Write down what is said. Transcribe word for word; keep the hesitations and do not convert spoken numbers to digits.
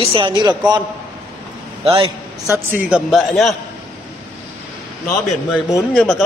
Xe như là con. Đây, sắt xi gầm bệ nhá. Nó biển mười bốn nhưng mà các